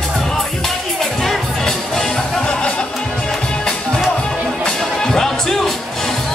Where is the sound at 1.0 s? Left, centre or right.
Centre.